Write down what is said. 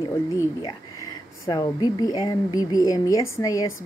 Olivia. So, BBM, BBM, yes na yes.